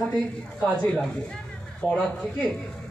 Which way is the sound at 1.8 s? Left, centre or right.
Left.